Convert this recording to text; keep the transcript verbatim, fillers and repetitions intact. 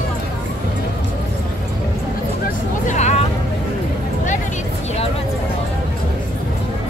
从这出去了啊！不在这里挤了，乱七八糟的。